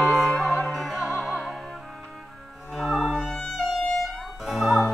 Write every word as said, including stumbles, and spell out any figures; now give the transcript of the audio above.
Scordar.